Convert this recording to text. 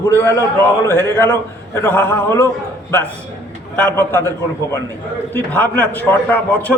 ঘুরে গেল, ড্র হলো, হেরে গেল, একটু হাহা হলো, ব্যাস, তারপর তাদের কোনো খবর নেই। তুই ভাব না, 6টা বছর।